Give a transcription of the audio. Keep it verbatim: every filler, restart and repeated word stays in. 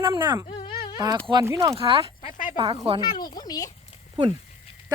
น้ำน้ำปลาคอนพี่น้องคะ ไปไป ปลาขอน พาลูกมึงหนี พุ่น